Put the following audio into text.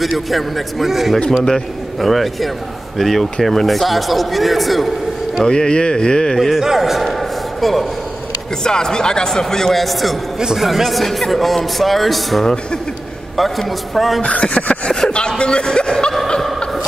Video camera next Monday. Next Monday? All right. Camera. Video camera next Monday. Cyrus, I hope you're there too. Oh, yeah. Wait, Cyrus, hold up. Cyrus, I got something for your ass too. This is a message for Cyrus. Optimus Prime. Optimus.